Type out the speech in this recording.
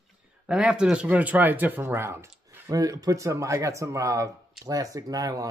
Then after this, we're going to try a different round. We're going to put some, I got some plastic nylon.